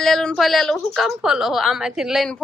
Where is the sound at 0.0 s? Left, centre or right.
Centre.